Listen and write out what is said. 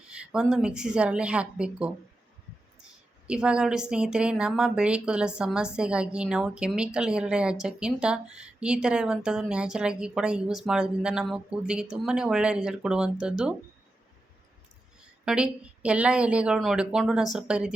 ಒಂದು ಮಿಕ್ಸಿ ಜಾರಲ್ಲಿ ಹಾಕಬೇಕು. ಇವಾಗ ನೋಡಿ ಸ್ನೇಹಿತರೆ, ನಮ್ಮ ಬಿಳಿ ಕೂದಲ ಸಮಸ್ಯೆಗಾಗಿ ನಾವು chemical hair dye ಹಚ್ಚೋಕ್ಕಿಂತ ಈ ಥರ ಇರುವಂಥದ್ದು ನ್ಯಾಚುರಲಾಗಿ ಕೂಡ ಯೂಸ್ ಮಾಡೋದ್ರಿಂದ ನಮ್ಮ ಕೂದಲಿಗೆ ತುಂಬಾ ಒಳ್ಳೆಯ ರಿಸಲ್ಟ್ ಕೊಡುವಂಥದ್ದು. ನೋಡಿ, ಎಲ್ಲ ಎಲೆಗಳು ನೋಡಿಕೊಂಡು ನಾವು ಸ್ವಲ್ಪ ಈ ರೀತಿ.